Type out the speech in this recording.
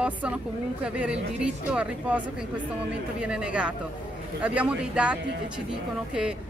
Possano comunque avere il diritto al riposo che in questo momento viene negato. Abbiamo dei dati che ci dicono che